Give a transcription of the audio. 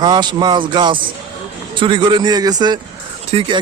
হাঁস, মাছ, গাছ চুরি করে নিয়ে গেছে। ঠিক।